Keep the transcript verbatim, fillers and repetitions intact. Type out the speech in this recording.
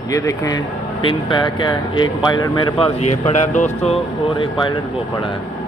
ये देखें, pin pack है। एक पायलट मेरे पास ये पड़ा है दोस्तों और एक पायलट वो पड़ा है।